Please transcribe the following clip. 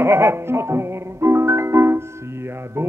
Cacciator. Sia.